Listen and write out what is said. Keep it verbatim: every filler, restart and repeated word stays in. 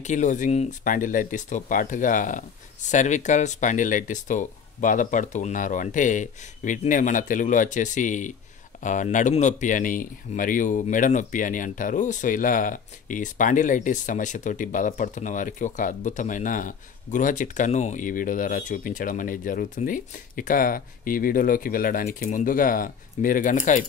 Ankylosing స్పాండిలైటిస్తో పాటుగా cervical స్పాండిలైటిస్తో బాధపడుతూ ఉన్నారు అంటే వీటినే మన తెలుగులో వచ్చేసి నడుము నొప్పి అని మరియు మెడ నొప్పి అని అంటారు. సో ఇలా ఈ స్పాండిలైటిస్ సమస్యతోటి బాధపడుతున్న వారికి ఒక అద్భుతమైన గృహ చిట్కాను ఈ వీడియో ద్వారా చూపించడం అనేది జరుగుతుంది. ఇక ఈ వీడియోలోకి వెళ్ళడానికి ముందుగా మీరు కనుక